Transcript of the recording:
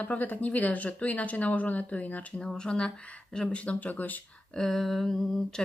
Naprawdę tak nie widać, że tu inaczej nałożone, tu inaczej nałożone, żeby się tam czegoś.